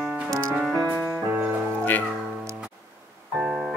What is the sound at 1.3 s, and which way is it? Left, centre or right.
Music, right.